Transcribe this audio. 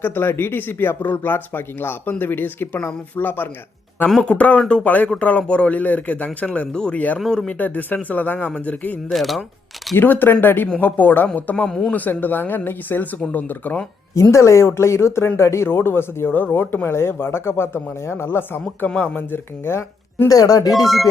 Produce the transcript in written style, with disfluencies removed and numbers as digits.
பக்கத்தில் DTCP approval plots பார்க்கிங்களா? அப்போ இந்த வீடியோ ஸ்கிப் பண்ணாமல் ஃபுல்லாக பாருங்கள். நம்ம குற்றாலம் டு பழைய குற்றாலம் போகிற வழியில் இருக்க ஜங்ஷன்லேருந்து ஒரு 200 மீட்டர் டிஸ்டன்ஸில் தாங்க அமைஞ்சிருக்கு இந்த இடம். 22 அடி முகப்போட மொத்தமாக 3 சென்ட் தாங்க இன்னைக்கு சேல்ஸ் கொண்டு வந்திருக்கிறோம். இந்த லேஅவுட்டில் 22 அடி ரோடு வசதியோட ரோட்டு மேலேயே வடக்க பார்த்த மனையாக நல்லா சமுக்கமாக அமைஞ்சிருக்குங்க. இந்த இடம் டிடிசிபி.